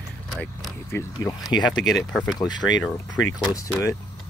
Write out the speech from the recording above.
Like if you have to get it perfectly straight or pretty close to it.